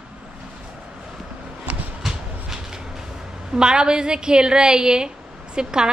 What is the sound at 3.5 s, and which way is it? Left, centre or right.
A woman's voice, centre.